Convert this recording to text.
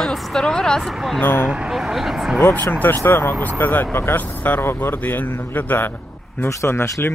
С второго раза понял. Ну, в общем-то, что я могу сказать? Пока что старого города я не наблюдаю. Ну что, нашли.